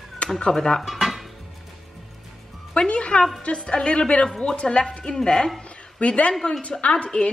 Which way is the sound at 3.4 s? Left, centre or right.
Left.